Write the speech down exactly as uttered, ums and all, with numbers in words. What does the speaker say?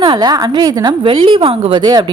அதனால அன்றைய தினம் வெள்ளி வாங்குவது.